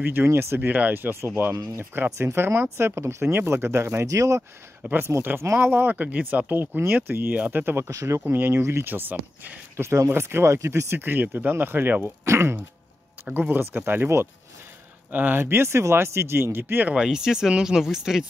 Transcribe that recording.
Видео не собираюсь особо, вкратце информация, потому что неблагодарное дело, просмотров мало, как говорится, а толку нет, и от этого кошелек у меня не увеличился. То, что я вам раскрываю какие-то секреты, да, на халяву. Губу раскатали, вот. Бесы, власти, деньги. Первое, естественно, нужно выстроить